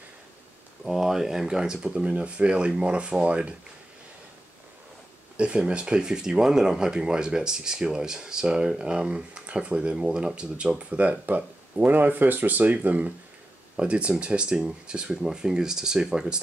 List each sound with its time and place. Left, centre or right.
0.8 s speech: centre
5.4 s speech: centre